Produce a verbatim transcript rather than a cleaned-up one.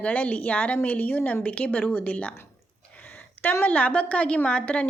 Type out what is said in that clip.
ಗಳಲ್ಲಿ ಯಾರ ಮೇಲೆಯೂ ನಂಬಿಕೆ ಬರುವುದಿಲ್ಲ. ತಮ್ಮ ಲಾಭಕ್ಕಾಗಿ ಮಾತ್ರ.